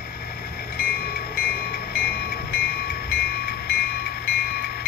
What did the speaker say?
(no speech)